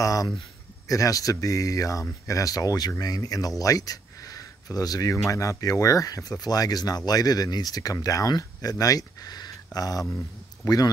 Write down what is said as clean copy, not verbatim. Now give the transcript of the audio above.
It has to always remain in the light. For those of you who might not be aware, if the flag is not lighted, it needs to come down at night. We don't